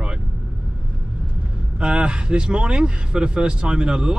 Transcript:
Right. This morning, for the first time in a